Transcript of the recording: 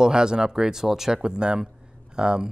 Has an upgrade, so I'll check with them.